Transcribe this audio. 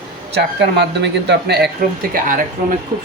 চাক্কার মাধ্যমে কিন্তু আপনি এক রুম থেকে আরেক রুমে খুব